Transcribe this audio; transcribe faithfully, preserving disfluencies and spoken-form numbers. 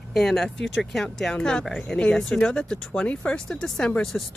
In a future countdown number. Any guesses? Hey, did you know that the twenty-first of December is historically